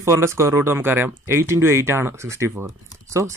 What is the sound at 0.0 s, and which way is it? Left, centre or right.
Speech, centre.